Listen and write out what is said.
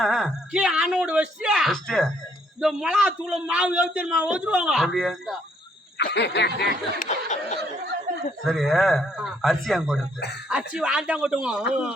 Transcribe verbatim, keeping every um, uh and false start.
கீழே ஆனோடு வச்சு ஃபர்ஸ்ட் இந்த மிளகா தூள மாவு எப்படி தெரியுமா ஊத்துருவாங்க? எப்படி? சரி, அரிசி அங்க கொண்டு அரிசி வாழ்த்தான் கொட்டுவோம்.